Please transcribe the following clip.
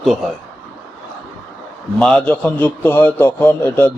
হয়। মা যখন যুক্ত হয় তখন এটা।